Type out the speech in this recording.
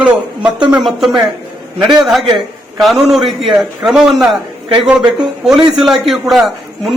ಮತ್ತೊಮ್ಮೆ ಮತ್ತೊಮ್ಮೆ ನಡೆಯದ ಹಾಗೆ ಕಾನೂನು ರೀತಿಯ ಕ್ರಮವನ್ನ ಕೈಗೊಳ್ಳಬೇಕು. ಪೊಲೀಸ್ ಇಲಾಖೆಯು ಕೂಡ.